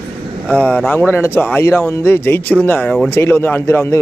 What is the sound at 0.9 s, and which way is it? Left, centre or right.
A man's voice, left.